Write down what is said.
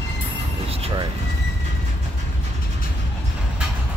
This train.